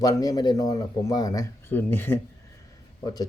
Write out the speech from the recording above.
วันนี้ไม่ได้นอนหรอกผมว่านะ คืนนี้ ก็จะ